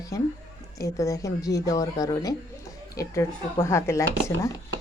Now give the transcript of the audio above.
দেখেন, এই তো দেখেন ঘি দেওয়ার কারণে একটু একটু হাতে লাগছে না।